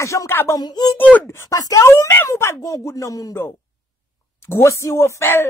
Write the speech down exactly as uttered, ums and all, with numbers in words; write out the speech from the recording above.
Janm ka ban m ou goud. Paske ou menm ou pat gon goud nan moun do. Gwo siwo fèl.